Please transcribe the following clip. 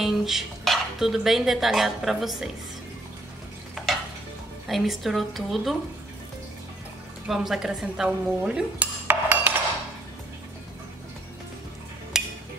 Tudo bem detalhado pra vocês. Aí misturou tudo. Vamos acrescentar o molho.